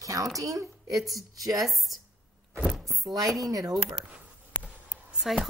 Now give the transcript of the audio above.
Counting, it's just sliding it over. So I